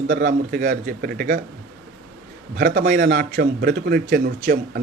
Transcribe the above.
సుందరరామమూర్తి గారు చెప్పినట్టుగా భరతమైన నాట్యం బ్రతుకునిచ్చే నృత్యం.